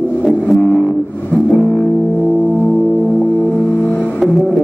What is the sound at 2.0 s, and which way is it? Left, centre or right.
Music, centre.